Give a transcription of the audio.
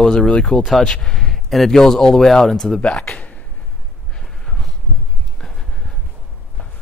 Was a really cool touch, and it goes all the way out into the back.